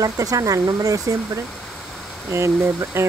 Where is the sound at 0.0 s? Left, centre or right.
Right.